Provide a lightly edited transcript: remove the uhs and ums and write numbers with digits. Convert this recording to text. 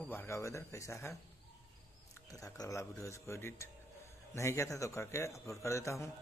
बाहर का वेदर कैसा है, तथा कल वाला वीडियो को एडिट नहीं किया था तो करके अपलोड कर देता हूँ।